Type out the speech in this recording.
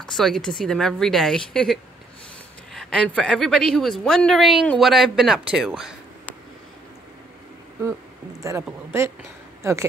So I get to see them every day. And for everybody who was wondering what I've been up to. Ooh, move that up a little bit. Okay.